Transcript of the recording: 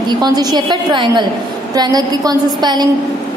ये कौन सी शेप है? ट्रायंगल। ट्रायंगल की कौन सी स्पेलिंग?